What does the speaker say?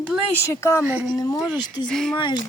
Ближче камеру не можеш, ти знімаєш.